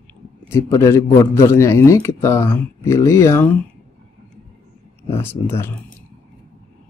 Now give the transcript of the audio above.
Tipe dari bordernya ini kita pilih yang, nah sebentar.